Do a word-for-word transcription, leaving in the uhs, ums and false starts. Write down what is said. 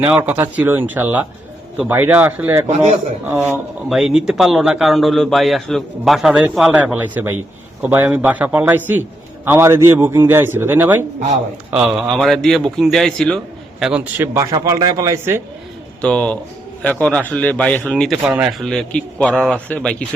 নেওয়ার কথা ছিল ইনশাল্লাহ। তো ভাইরা আসলে এখনো আহ, ভাই নিতে পারলো না, কারণ হলো ভাই আসলে বাসাটাই পাল্টায় ফেলাইছে ভাই। তো ভাই আমি বাসা পাল্টাইছি, আমারে দিয়ে বুকিং দেওয়াই ছিল, তাই না ভাই? হ্যাঁ ভাই। ও, আমারে দিয়ে বুকিং দেওয়াই ছিল, এখন সে বাসা পাল্টায় পালাইছে। তো এখন আসলে ভাই আসলে নিতে পারে না, আসলে কি করার আছে ভাই কিছু।